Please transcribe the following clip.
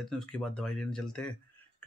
लेते हैं, उसके बाद दवाई लेने चलते हैं।